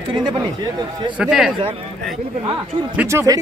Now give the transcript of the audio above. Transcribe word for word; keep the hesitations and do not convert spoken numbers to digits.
ಹಿಂದೆ ಬನ್ನಿ. ಸತಿ ಬಿಚ್ಚು.